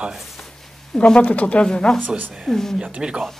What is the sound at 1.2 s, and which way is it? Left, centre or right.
Speech, left.